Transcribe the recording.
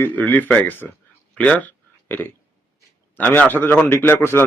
Relief পেয়ে গেছে। Clear? এটাই আমি আশাতে যখন ডিক্লেয়ার করছিলাম।